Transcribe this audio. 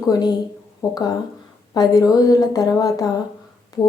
కొని ఒక 10 రోజుల తర్వాత.